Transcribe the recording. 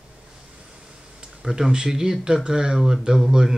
Потом сидит такая вот довольная.